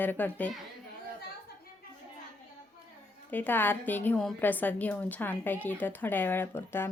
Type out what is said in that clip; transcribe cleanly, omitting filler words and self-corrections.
करते. तिथं आरती घेऊन, प्रसाद घेऊन छानपैकी इथं थोड्या वेळापुरता.